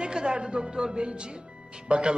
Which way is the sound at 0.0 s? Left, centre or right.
Right.